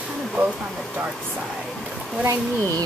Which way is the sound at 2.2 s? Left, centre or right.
Right.